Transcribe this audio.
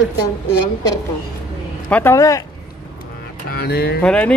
Uang kertas. Batal rek. Matane. Baleni.